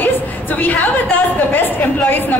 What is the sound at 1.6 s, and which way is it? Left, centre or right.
Speech, left.